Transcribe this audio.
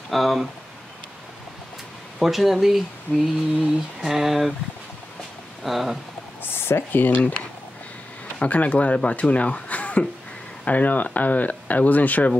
Fortunately, we have a second. I'm kind of glad I bought two now. I don't know, I wasn't sure of